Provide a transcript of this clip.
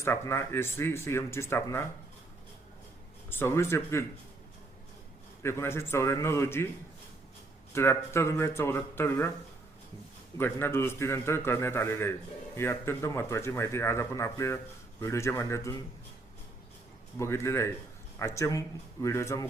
स्थापना, SCCMची स्थापना 26 एप्रिल 1994 रोजी 73व्या 74व्या घटना दुरुस्तीनंतर करण्यात आलेली आहे. ही अत्यंत महत्त्वाची माहिती आज आपण आपल्या व्हिडिओच्या माध्यमातून बघितलेली आहे. आजच्या व्हिडिओचा.